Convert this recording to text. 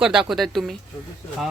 दाखवतायत तुम्ही? हा.